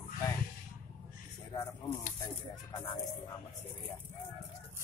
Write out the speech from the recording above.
Peng. Sira arep ngempeng sira suka nangis ning amat sira ya.